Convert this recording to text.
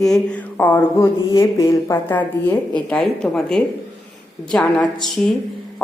অর্ঘ্য দিয়ে বেলপাতা দিয়ে এটাই তোমাদের জানাচ্ছি।